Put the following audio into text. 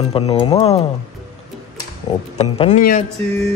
பண்ணுவோமா? ஓப்பன் பண்ணியாச்சு.